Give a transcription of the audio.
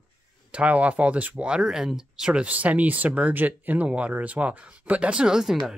tile off all this water and sort of semi-submerge it in the water as well. But that's another thing that I